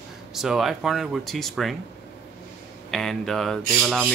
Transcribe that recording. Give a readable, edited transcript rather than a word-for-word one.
So I've partnered with Teespring, and they've allowed me.